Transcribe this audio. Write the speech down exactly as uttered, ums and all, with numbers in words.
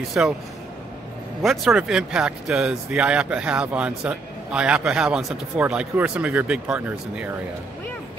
So what sort of impact does the I A P A have on I A P A have on Central Florida? Like, who are some of your big partners in the area? We are